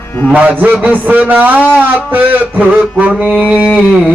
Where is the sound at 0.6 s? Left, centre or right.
Right; by 4.0 s centre.